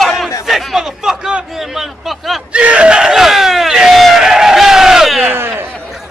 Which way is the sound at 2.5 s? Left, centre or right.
Centre.